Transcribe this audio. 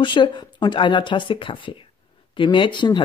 Dusche und einer Tasse Kaffee. Die Mädchen